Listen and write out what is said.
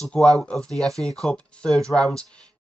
Go out of the FA Cup third round.